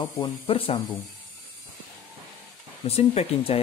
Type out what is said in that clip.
Ataupun bersambung. Mesin packing cair.